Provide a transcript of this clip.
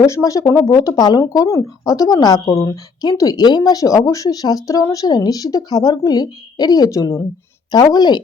পৌষ মাসে কোনো ব্রত পালন করুন অথবা না করুন, কিন্তু এই মাসে অবশ্যই শাস্ত্র অনুসারে নিষিদ্ধ খাবারগুলি এড়িয়ে চলুন। তাহলে।